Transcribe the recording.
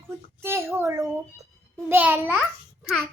ঘুরতে হলো বেলা।